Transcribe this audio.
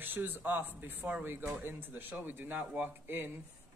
Shoes off before we go into the shul. We do not walk in.